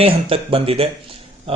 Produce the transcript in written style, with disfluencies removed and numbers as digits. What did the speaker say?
ಹಂತಕ್ಕೆ ಬಂದಿದೆ.